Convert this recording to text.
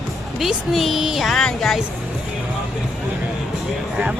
Disney. Yan, guys. Tara.